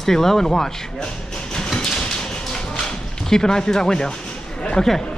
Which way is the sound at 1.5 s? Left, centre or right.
Centre.